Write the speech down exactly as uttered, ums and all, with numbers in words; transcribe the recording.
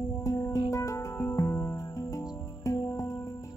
(no speech)